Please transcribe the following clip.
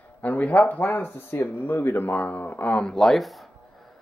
And we have plans to see a movie tomorrow. Life.